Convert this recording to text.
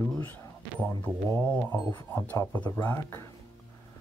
Along the wall on top of the rack.